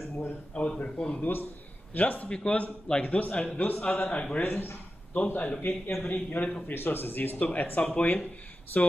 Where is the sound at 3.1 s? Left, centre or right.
Left.